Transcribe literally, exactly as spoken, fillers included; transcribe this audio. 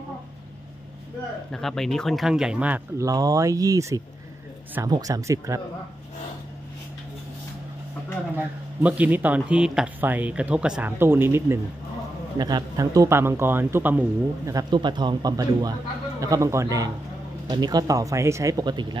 นะครับใบนี้ค่อนข้างใหญ่มาก ร้อยยี่สิบ สามหก สามสิบ ครับ เมื่อกี้นี้ตอนที่ตัดไฟกระทบกับสามตู้นี้นิดหนึ่ง นะครับทั้งตู้ปลามังกรตู้ปลาหมูนะครับตู้ปลาทองปอมปลาดัวแล้วก็มังกรแดงตอนนี้ก็ต่อไฟให้ใช้ปกติแล้ว